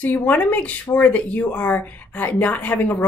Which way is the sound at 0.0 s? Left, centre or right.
Left.